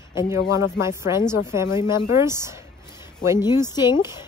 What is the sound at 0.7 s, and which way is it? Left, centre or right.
Speech, centre.